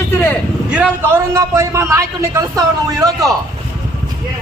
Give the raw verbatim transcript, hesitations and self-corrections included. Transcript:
ఈరోజు గౌరవంగా పోయి మా నాయకుడిని కలుస్తా ఉన్నాము ఈరోజు.